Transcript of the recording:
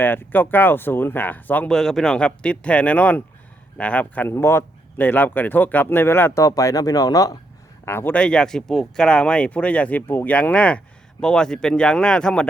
8990สองเบอร์ครับพี่น้องครับ ติดแท้แน่นอน นะครับคันบอได้รับก็ได้โทรกลับในเวลาต่อไปนะพี่น้องเนาะผู้ใดอยากสิปลูกกะลาไม้ผู้ใดอยากสิปลูกยางนาบ่ว่าสิเป็นยางนาธรรมดา